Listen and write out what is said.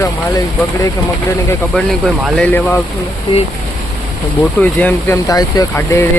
માલે બગડે કે મગડે ને કંઈ ખબર નહીં, કોઈ માલે લેવા આવતું નથી. બોટું જેમ તેમ થાય છે, ખાડે.